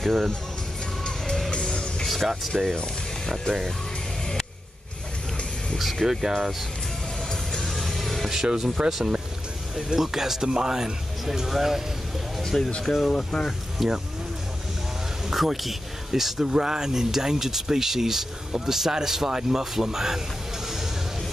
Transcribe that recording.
Good. Scottsdale, right there. Looks good, guys. This show's impressing me. Look at the mine. See the rat? See the skull up there? Yep. Crikey, this is the rare and endangered species of the satisfied muffler man.